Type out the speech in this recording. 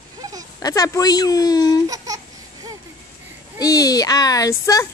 来，再 bring，一二三。